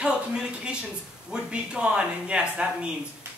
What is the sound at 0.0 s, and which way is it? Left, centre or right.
Speech, centre.